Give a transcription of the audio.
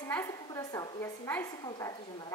Assinar essa procuração e assinar esse contrato de honorários.